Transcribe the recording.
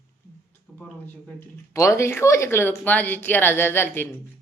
परवा दिवशी काहीतरी. परवा दिवशी कवा जिंकलं? माझे 4000 झालते.